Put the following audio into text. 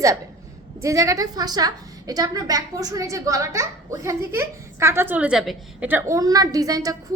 যাবে। যে জায়গাটা ফাঁসা, এটা আপনার ব্যাক পোর্শনে যে গলাটা, ওইখান থেকে কাটা চলে যাবে। এটা ওড়নার ডিজাইনটা খুব।